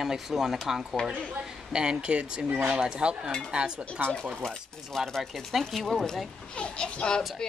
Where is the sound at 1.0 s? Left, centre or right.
Left.